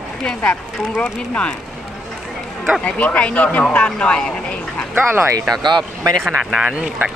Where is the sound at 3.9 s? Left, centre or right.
Centre.